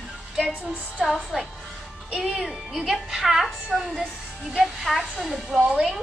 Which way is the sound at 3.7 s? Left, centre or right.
Centre.